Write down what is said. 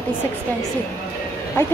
It's expensive. I